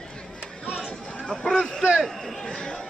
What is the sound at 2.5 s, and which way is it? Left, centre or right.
Chatter, left.